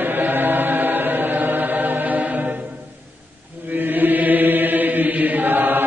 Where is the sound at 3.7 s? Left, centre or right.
Right.